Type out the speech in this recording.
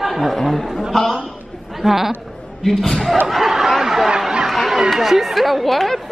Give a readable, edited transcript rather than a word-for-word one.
Uh-oh. Huh? Huh? You She said what?